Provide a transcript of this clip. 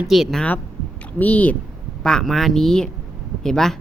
7นะครับ มีดประมาณนี้ เห็นปะ